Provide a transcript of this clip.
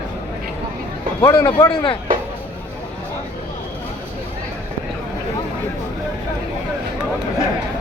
போடுங்கண்ணே போடுங்கண்ணே.